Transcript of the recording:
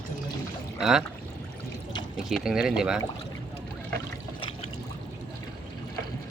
Ha? May kitang na rin, di ba?